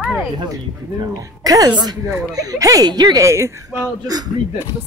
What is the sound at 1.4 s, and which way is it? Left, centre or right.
A woman's voice, right.